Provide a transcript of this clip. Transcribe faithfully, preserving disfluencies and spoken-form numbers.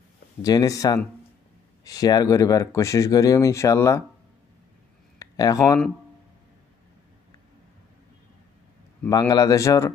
জিনিসান share করিবার কোশিশ করিম ইনশাল্লাহ। এখন বাংলাদেশের।